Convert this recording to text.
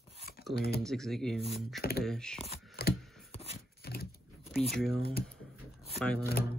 Galarian Zigzagoon, Trubbish, Beedrill, Milo,